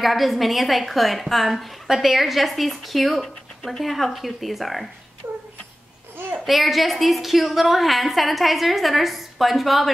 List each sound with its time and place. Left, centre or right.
0.0 s a woman's voice: centre
5.2 s cat: right
6.4 s a woman's voice: centre